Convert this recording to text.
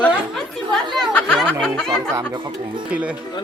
หนึ่ง สอง สาม เดี๋ยวครับผมที่เลย